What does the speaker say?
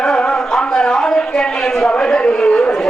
அந்த நாகக்கண்ணியின் கவல்களே.